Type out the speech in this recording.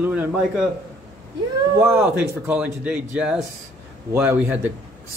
Luna and Micah. Wow, thanks for calling today, Jess. Wow, we had the